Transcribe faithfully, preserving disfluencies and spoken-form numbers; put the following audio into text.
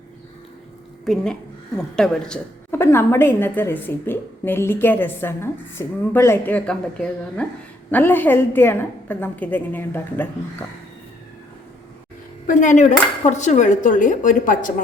പിന്നെ മുട്ട പൊരിച്ചത്. അപ്പം നമ്മുടെ ഇന്നത്തെ റെസിപ്പി നെല്ലിക്ക രസമാണ്. സിമ്പിളായിട്ട് വെക്കാൻ പറ്റിയതാണ്, നല്ല ഹെൽത്തിയാണ്. അപ്പം നമുക്കിതെങ്ങനെയാണ് ഉണ്ടാക്കേണ്ടത് നോക്കാം. ഇപ്പം ഞാനിവിടെ കുറച്ച് വെളുത്തുള്ളി, ഒരു പച്ചമുളക്.